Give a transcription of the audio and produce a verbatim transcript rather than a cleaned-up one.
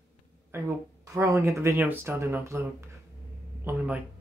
I will probably get the videos done and upload loaded by.